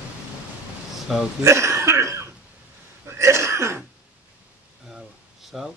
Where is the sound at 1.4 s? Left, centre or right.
Right.